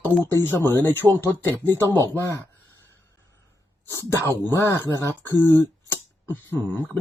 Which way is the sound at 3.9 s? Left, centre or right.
Left.